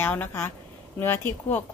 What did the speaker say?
วนะคะ เนื้อที่คั่ว